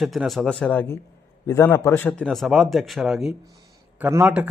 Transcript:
ಪರಿಷತ್ತಿನ ಸದಸ್ಯರಾಗಿ, ವಿಧಾನ ಪರಿಷತ್ತಿನ ಸಭಾಧ್ಯಕ್ಷರಾಗಿ, ಕರ್ನಾಟಕ.